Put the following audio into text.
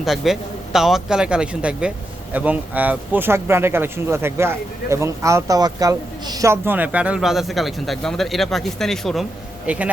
থাকবে, তাওয়াক্কালের কালেকশন থাকবে এবং পোশাক ব্র্যান্ডের কালেকশনগুলো থাকবে এবং আল তাওয়াক্কাল সব ধরনের প্যাটেল ব্রাদার্সের কালেকশন থাকবে। আমাদের এটা পাকিস্তানি শোরুম, এখানে।